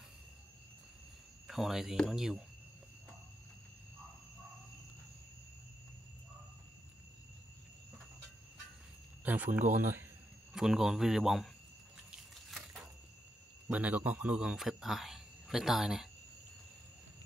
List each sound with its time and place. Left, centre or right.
1.5 s a man's voice: centre
9.2 s speech: right
10.5 s a man's voice: centre
12.1 s a sound: centre
13.7 s a man's voice: centre